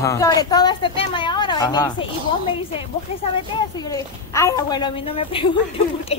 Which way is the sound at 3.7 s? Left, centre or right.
Centre.